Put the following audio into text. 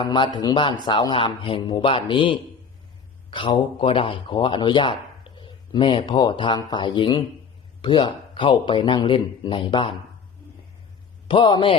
มาถึงบ้านสาวงามแห่งหมู่บ้านนี้ เขาก็ได้ขออนุญาต แม่พ่อทางฝ่ายหญิง เพื่อเข้าไปนั่งเล่นในบ้าน พ่อแม่